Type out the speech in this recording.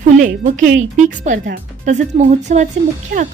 फुले व केळी पीक स्पर्धा तसेच महोत्सवाचे मुख्य.